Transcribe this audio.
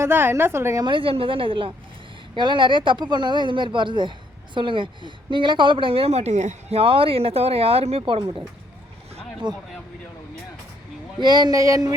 தான் என்ன சொல்கிறீங்க? மனித ஜென்மம் தானே இதெல்லாம். எவ்வளோ நிறைய தப்பு பண்ணால் தான் இதுமாரி வருது. சொல்லுங்கள். நீங்களே கவலைப்பட விட மாட்டீங்க. யாரும் என்னை தவிர யாருமே போட மாட்டாங்க. என்.